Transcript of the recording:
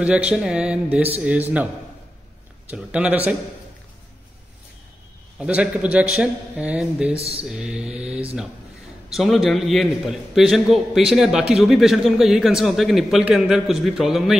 Projection and this is now. चलो turn other side, other side का projection and this is now. So हम लोग generally ये nipple है, पेशेंट या बाकी जो भी पेशेंट है उनका यही कंसर्न होता है कि निप्पल के अंदर कुछ भी प्रॉब्लम नहीं।